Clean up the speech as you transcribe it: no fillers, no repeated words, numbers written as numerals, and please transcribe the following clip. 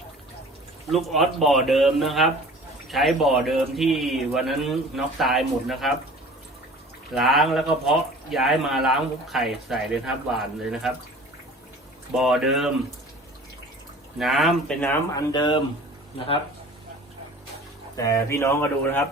ลูกออสบ่อเดิมนะครับ ใช้บ่อเดิมที่วันนั้นน็อกตายหมดนะครับ ล้างแล้วก็เพาะย้ายมาล้างไข่ใส่เลยครับหวานเลยนะครับ บ่อเดิม น้ำเป็นน้ำอันเดิมนะครับ แต่พี่น้องก็ดูนะครับ